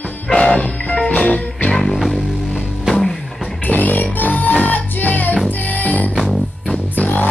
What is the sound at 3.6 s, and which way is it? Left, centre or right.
Music, left.